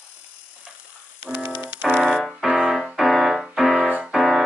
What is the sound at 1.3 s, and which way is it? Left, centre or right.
Music, right.